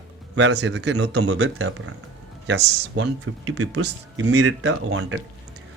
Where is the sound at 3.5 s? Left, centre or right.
Right.